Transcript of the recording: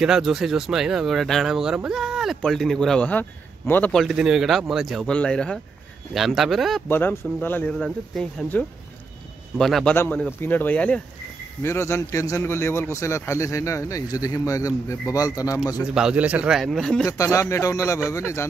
केटा जोसै जोसमा होइन, अब एउटा डाँडामा गएर मजाले पल्टिने कुरा भयो। म त पल्टिदिने हो केटा, मलाई झ्याउ पनि लगाइरह। घाम तापेर बदाम सुन्तला लिएर जान्छु, त्यहीँ खान्छु। बदाम भनेको पिनट भइहाल्यो। मेरो झन् टेन्सनको लेभल कसैलाई थाहा नै छैन होइन। हिजोदेखि म एकदम बबाल तनावमा छु। भाउजूलाई सटर हान्नु। त्यो तनाव मेटाउनलाई भए पनि जानु।